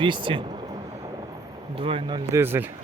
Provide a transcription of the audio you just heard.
200, 2.0 дизель.